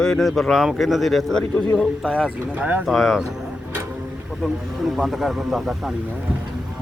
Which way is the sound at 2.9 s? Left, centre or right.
Centre.